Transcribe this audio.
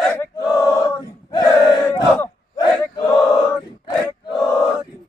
एक, दो, तीन, एक, दो, एक, दो, तीन, एक, दो, तीन।